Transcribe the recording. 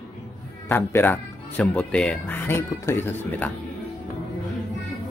담벼락 전봇대에 많이 붙어 있었습니다.